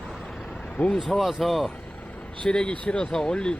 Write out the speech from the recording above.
움 서와서 시래기 실어서 올리고.